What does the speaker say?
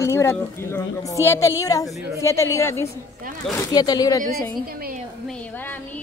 Libras. 7 libras. 7 libras dice. 7 libras dice ahí. Que me llevara a mí.